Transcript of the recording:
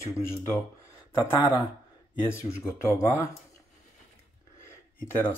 Również do tatara jest już gotowa. I teraz